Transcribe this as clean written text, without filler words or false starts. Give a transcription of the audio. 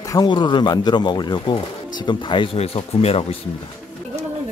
탕후루를 만들어 먹으려고 지금 다이소에서 구매를 하고 있습니다.